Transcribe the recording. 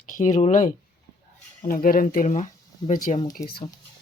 ખીરું લઈ અને ગરમ તેલમાં ભજીયા મૂકીશું.